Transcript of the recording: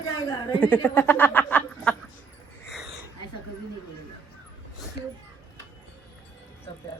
जाएगा, ऐसा कभी नहीं बोलेगा.